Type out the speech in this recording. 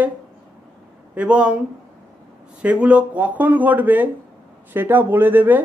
এবং সেগুলো কখন ঘটবে সেটা বলে দেবে।